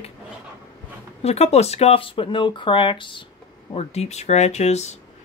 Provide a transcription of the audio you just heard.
There's a couple of scuffs, but no cracks or deep scratches.